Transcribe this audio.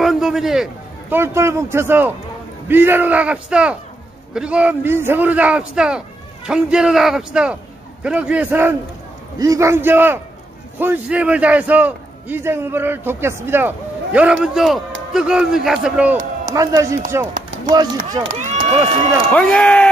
강원도민이 똘똘 뭉쳐서 미래로 나아갑시다. 그리고 민생으로 나아갑시다. 경제로 나아갑시다. 그러기 위해서는 이광재와 혼신의 힘을 다해서 이재명 후보를 돕겠습니다. 여러분도 뜨거운 가슴으로 만나주십시오. 도와주십시오. 고맙습니다. 화이팅!